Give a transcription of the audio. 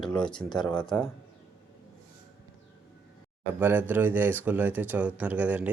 వచ్చిన తర్వాత అబ్బాయిలు ఇద్దరు ఇదే హై స్కూల్లో అయితే చదువుతున్నారు కదండి.